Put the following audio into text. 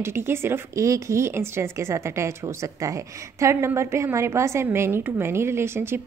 Entity के सिर्फ एक ही इंस्टेंस के साथ अटैच हो सकता है। थर्ड नंबर पे हमारे पास है many to many relationship.